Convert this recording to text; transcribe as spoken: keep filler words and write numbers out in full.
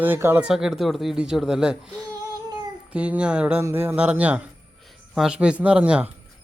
കളസൊക്കെ എടുത്ത് കൊടുത്ത് ഇടിച്ചു കൊടുത്തല്ലേ? തീഞ്ഞ എവിടെ എന്ത് നിറഞ്ഞാ? Wash base നിറഞ്ഞാ?